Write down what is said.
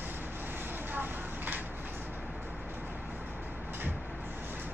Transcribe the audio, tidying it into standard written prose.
听到吗？